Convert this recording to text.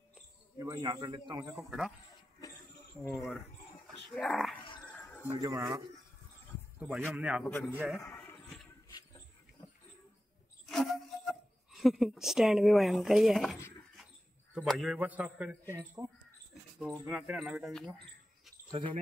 ये भाई यहाँ कर लेता हूँ इसको खड़ा और वीडियो बनाना। तो भाई हमने यहाँ पर कर लिया है, स्टैंड भी भयंकर ही है। तो भाइयों एक बार साफ कर देते हैं इसको। तो बनाते रहना बेटा वीडियो। तो चलो।